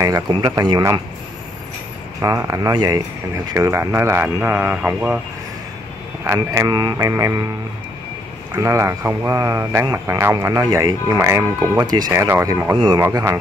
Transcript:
Này là cũng rất là nhiều năm. Đó, anh nói vậy, thật sự là anh nói là anh không có, anh em anh nói là không có đáng mặt đàn ông, anh nói vậy. Nhưng mà em cũng có chia sẻ rồi, thì mỗi người mỗi cái hoàn.